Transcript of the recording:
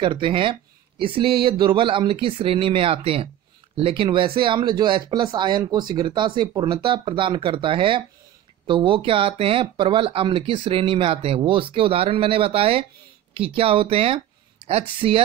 करते हैं, इसलिए ये दुर्बल अम्ल की श्रेणी में आते हैं। लेकिन वैसे अम्ल जो H+ ion को शीघ्रता से पूर्णतः प्रदान करता है तो वो क्या आते हैं, प्रबल अम्ल की श्रेणी में आते हैं। वो उसके उदाहरण मैंने बताए कि क्या होते हैं, HCl।